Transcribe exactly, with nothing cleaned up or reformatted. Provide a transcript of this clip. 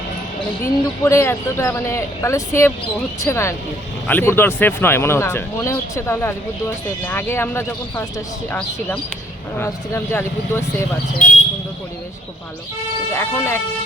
মানে দিন দুপুরে এতটা মানে তাহলে সেফ হচ্ছে না আর কি। আলিপুরদুয়ার সেফ নয় মনে হচ্ছে? না, মনে হচ্ছে তাহলে আলিপুরদুয়ার সেফ না। আগে আমরা যখন ফার্স্ট আসছিলাম, আমরা ভাবছিলাম যে আলিপুরদুয়ার সেফ আছে, এত সুন্দর পরিবেশ, খুব ভালো। কিন্তু এখন এক।